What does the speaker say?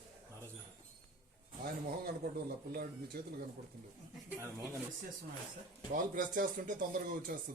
ఆయన మొహం కనపడడం వల్ల పుల్లారెడ్డి మీ చేతులు కనపడుతుంది. బాల్ ప్రెస్ చేస్తుంటే తొందరగా వచ్చేస్తుంది.